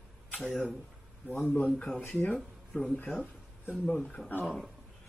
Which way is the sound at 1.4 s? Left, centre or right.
Left.